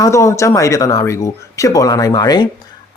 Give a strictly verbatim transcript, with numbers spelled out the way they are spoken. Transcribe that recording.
သောကျန်းမာရေးပြဿနာတွေကိုဖြစ်ပေါ်လာနိုင်ပါတယ်။